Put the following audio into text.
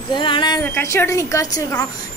ஆனால் அதை கஷ்டப்பட்டு நிற்க வச்சிருக்கோம்.